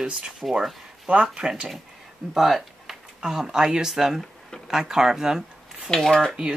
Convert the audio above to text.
Used for block printing, but I use them, I carve them for